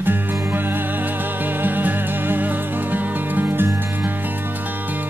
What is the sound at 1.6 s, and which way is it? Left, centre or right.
Music, right.